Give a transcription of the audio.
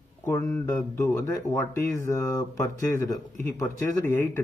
ಕೊಂಡದ್ದು ಅಂದ್ರೆ what is purchased? He purchased eight.